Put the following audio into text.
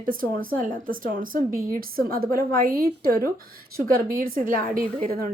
സ്റ്റോൺസും അല്ലാത്ത സ്റ്റോൺസും ബീഡ്സും അതുപോലെ വൈറ്റ് ഒരു ഷുഗർ ബീഡ്സ് ഇതിൽ ആഡ് ചെയ്ത് വരുന്നുണ്ട്.